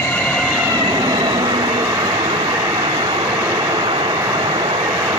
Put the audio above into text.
(no speech)